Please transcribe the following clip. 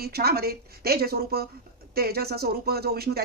क्षणामध्ये तेजस स्वरूप जो विष्णू.